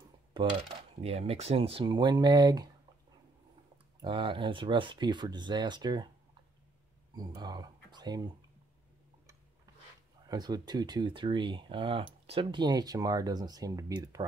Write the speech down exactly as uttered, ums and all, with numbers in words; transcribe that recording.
But yeah, mix in some Win Mag, uh, and it's a recipe for disaster. Uh, same as with two two three. Uh, seventeen H M R doesn't seem to be the problem.